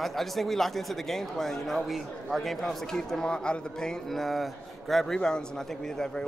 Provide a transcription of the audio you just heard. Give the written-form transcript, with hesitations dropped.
I just think we locked into the game plan. You know, our game plan was to keep them out of the paint and grab rebounds, and I think we did that very